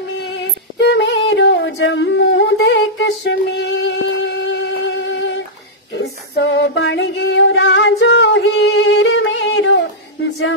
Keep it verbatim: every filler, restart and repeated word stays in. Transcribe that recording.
मेरो जम्मू दे कश्मीर, किस्सो बन गयो रांझो हीर मेरो।